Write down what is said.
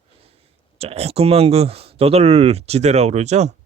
조그만 그 너덜지대라고 그러죠.